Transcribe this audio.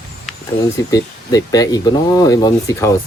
ทางนั้นสิไปได้แปะอีกบ่น้อ ไอ้บอมสิเข้า